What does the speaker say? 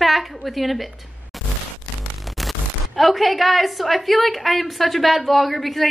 Back with you in a bit. Okay guys, so I feel like I am such a bad vlogger because I